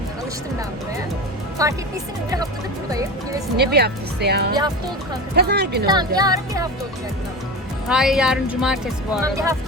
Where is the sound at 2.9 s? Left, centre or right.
Centre.